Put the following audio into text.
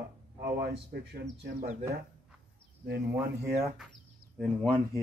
Our inspection chamber there, then one here, then one here.